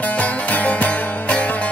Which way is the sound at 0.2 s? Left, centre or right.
Left.